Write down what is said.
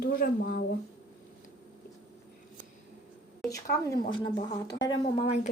Дуже мало. Яєчкам не можна багато. Беремо маленьке.